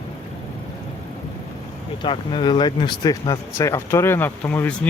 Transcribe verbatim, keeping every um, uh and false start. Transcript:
І так, не, ледь не встиг на цей авторинок, тому відзніму.